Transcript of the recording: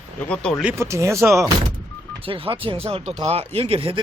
요것도 리프팅해서 제가 하체 영상을 또 다 연결해.